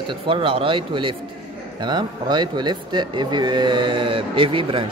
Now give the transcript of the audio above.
تتفرع right و left، تمام؟ right و left AV branch.